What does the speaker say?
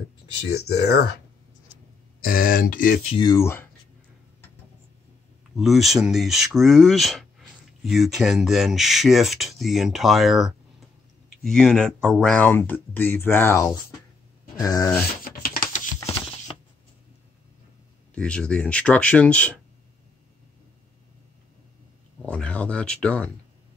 You can see it there. And if you loosen these screws, you can then shift the entire unit around the valve. These are the instructions on how that's done.